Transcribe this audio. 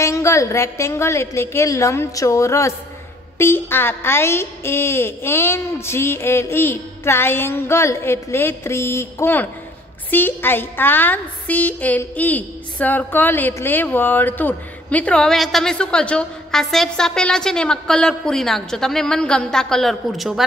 Rectangle, rectangle એટલે કે લંબચોરસ. TRIANGLE, triangle એટલે ત્રિકોણ. CIRCLE, circle એટલે વર્તુળ. મિત્રો, હવે તમે શું કરજો? આ શેપ્સ આપેલા છે ને, એમાં કલર પૂરી નાખજો. તમને મનગમતા કલર પૂરજો.